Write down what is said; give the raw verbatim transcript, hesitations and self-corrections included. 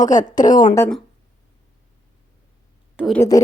എത്രയോ ഉണ്ടെന്ന്. തുരുതുര.